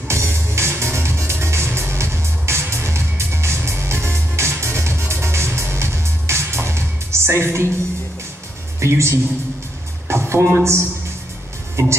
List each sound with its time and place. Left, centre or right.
0.1 s music: right
8.7 s speech: right
10.0 s music: right
11.8 s speech: right